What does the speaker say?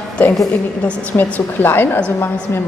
Denke, das ist mir zu klein, also mache ich es mir